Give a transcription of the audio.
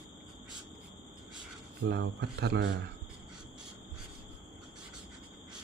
ลาวพัฒนา